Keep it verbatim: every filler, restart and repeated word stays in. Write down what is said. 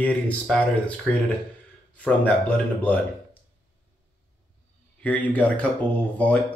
Spatter that's created from that blood into blood. Here you've got a couple vol-